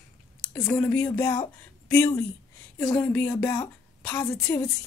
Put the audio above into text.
It's going to be about beauty. It's going to be about positivity.